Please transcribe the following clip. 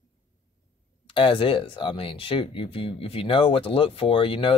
As is. I mean, shoot, if you know what to look for, you know